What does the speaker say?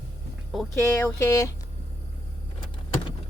โอเค โอเค